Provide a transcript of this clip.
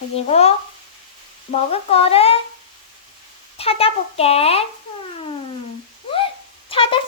그리고 먹을 거를 찾아볼게. 찾았어.